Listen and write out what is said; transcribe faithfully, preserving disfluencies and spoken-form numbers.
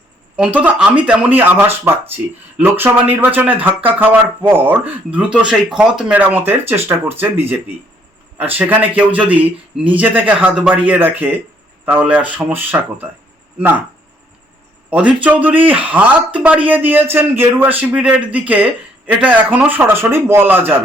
অন্তত আমি তেমনই আভাস পাচ্ছি। লোকসভা নির্বাচনে ধাক্কা খাওয়ার পর দ্রুত সেই ক্ষত মেরামতের চেষ্টা করছে বিজেপি। আর সেখানে কেউ যদি নিজে থেকে হাত বাড়িয়ে রাখে, তাহলে আর সমস্যা কোথায়? না, অধীর চৌধুরী হাত বাড়িয়ে দিয়েছেন গেরুয়া শিবিরের দিকে, এটা এখনো সরাসরি বলা যাবে।